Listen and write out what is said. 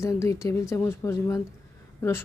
2 table চামচ পরিমাণ রসুন।